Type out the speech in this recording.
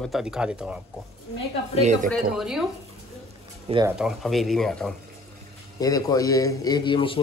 दिखा देता हूँ आपको। मैं कपड़े धो रही हूँ। इधर आता हूँ, हवेली में आता हूँ। ये देखो, ये एक ये मशीन।